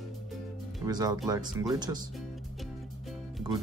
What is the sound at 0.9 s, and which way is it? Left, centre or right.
Speech, centre.